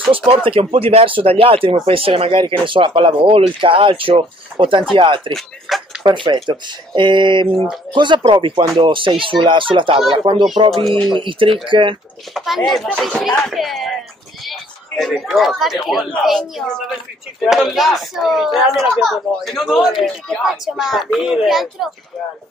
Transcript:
Sport che è un po' diverso dagli altri, come può essere magari, che ne so, la pallavolo, il calcio o tanti altri. Perfetto. Cosa provi quando sei sulla tavola? Quando provi i trick? Quando provo i trick, a parte l'impegno, penso ai trick che faccio, ma più che altro.